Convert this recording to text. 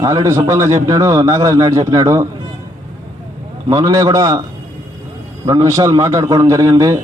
Already Subbanna చెప్పినాడు, నాగరాజు నాయుడు చెప్పినాడు. మొన్ననే కూడా రెండు విషయాలు మాట్లాడుకోవడం జరిగింది.